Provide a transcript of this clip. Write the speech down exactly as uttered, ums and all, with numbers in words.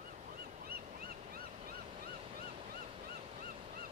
(no speech)